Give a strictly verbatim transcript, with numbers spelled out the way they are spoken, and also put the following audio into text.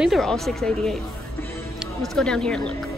Think they're all six eighty-eight. Let's go down here and look.